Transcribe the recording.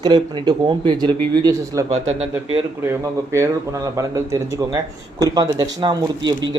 Subscribe பண்ணிவிட்டு home பேஜில் போய் வீடியோஸில் பார்த்து அந்தந்த பேருக்குரியவங்க உங்கள் பேருக்குண்டான பலன்கள் தெரிஞ்சுக்கோங்க. குறிப்பாக அந்த தட்சிணாமூர்த்தி அப்படிங்கிற.